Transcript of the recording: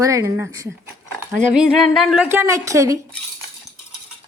ભરાઈને નાખશે. હજી વીંઝણાનો દાંડલો ક્યાં નાખી એવી?